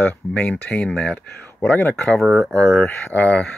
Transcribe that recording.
maintain that. What I'm going to cover are